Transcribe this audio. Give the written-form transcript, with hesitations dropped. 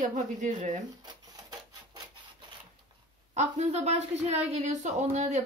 Yapabilirim. Aklınıza başka şeyler geliyorsa onları da